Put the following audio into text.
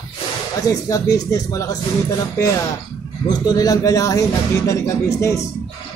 Kasi si Ka-Business malakas kumita ng pera, gusto nilang gayahin ang kita ni Ka-Business.